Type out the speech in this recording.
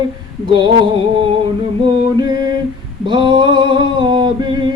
গহন মনে ভাবি।